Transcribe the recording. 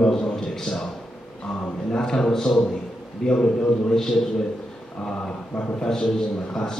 I was going to excel. And that's kind of what sold me, to be able to build relationships with my professors and my classmates.